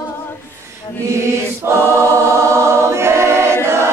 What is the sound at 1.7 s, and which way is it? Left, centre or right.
Choir, right.